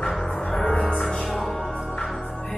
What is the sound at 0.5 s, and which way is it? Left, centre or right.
Music, centre.